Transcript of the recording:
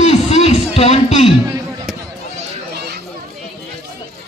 6-20.